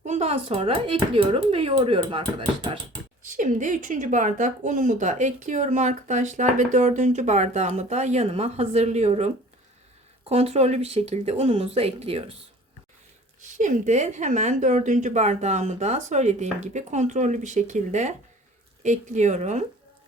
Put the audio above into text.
Bundan sonra ekliyorum ve yoğuruyorum arkadaşlar. Şimdi 3. bardak unumu da ekliyorum arkadaşlar ve 4. bardağımı da yanıma hazırlıyorum. Kontrollü bir şekilde unumuzu ekliyoruz. Şimdi hemen 4. bardağımı da söylediğim gibi kontrollü bir şekilde ekliyorum.